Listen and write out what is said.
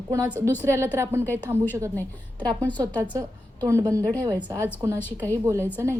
कुणाचं दुसऱ्याला तर आपण काही थांबू शकत नाही, तर आपण स्वतःचं तोंड बंद ठेवायचं. आज कुणाशी काही बोलायचं नाही.